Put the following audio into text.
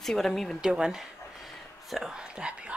See what I'm even doing. So that'd be